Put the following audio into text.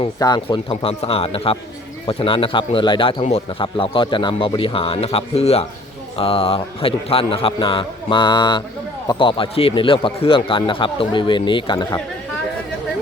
จ้างคนทำความสะอาดนะครับ เพราะฉะนั้นนะครับเงินรายได้ทั้งหมดนะครับ เราก็จะนำมาบริหารนะครับเพื่อ ให้ทุกท่านนะครับนะมาประกอบอาชีพในเรื่องพระเครื่องกันนะครับ ตรงบริเวณนี้กันนะครับ